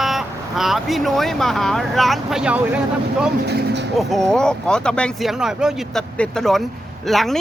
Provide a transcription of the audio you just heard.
หาพี่นุ้ยมาหาร้านพะเยาอีกแล้วครับท่านผู้ชม โอ้โห ขอตะแบงเสียงหน่อยเพราะอยู่ติดถนนหลังนี้